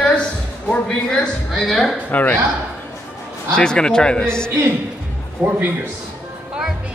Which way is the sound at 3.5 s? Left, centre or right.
Centre.